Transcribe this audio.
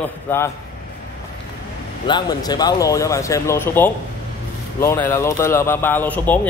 Rồi lát mình sẽ báo lô cho bạn xem lô số 4. Lô này là lô TL33 lô số 4 nha.